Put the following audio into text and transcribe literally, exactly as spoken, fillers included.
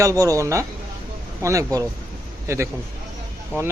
বিশাল বড় ওড়না, অনেক বড়। এই দেখুন। অনেক।